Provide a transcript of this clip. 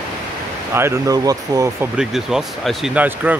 I don't know what for fabriek this was. I see nice gravel.